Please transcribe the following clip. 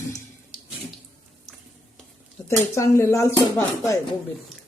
आता हे चांगले लालसर भाजताय बोंबील.